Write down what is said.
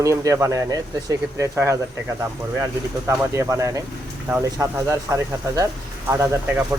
দিয়ে বানায় আনে তো সেক্ষেত্রে 6000 টাকা দাম পড়বে। আর যদি কেউ তামা দিয়ে বানায় আনে তাহলে 7000, 7500, 8000 টাকা।